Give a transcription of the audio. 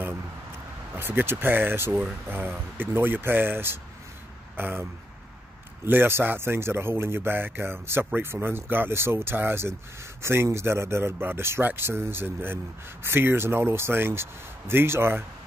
Forget your past or ignore your past. Lay aside things that are holding you back. Separate from ungodly soul ties and things that are distractions and fears and all those things. These are